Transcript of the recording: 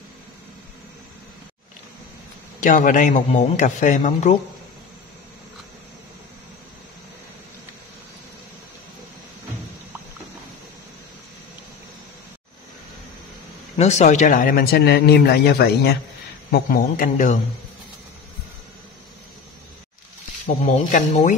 Cho vào đây một muỗng cà phê mắm ruốc. Nước sôi trở lại thì mình sẽ nêm lại gia vị nha. Một muỗng canh đường, một muỗng canh muối.